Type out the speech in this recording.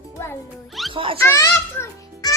One. Kha a.